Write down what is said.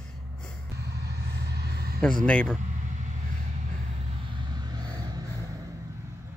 There's a neighbor.